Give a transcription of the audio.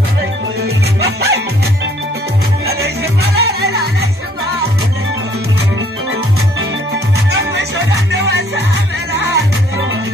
(no speech)